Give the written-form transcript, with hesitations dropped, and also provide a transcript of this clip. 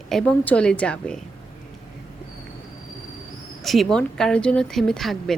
এবং চলে যাবে। জীবন কারোর জন্য থেমে থাকবে।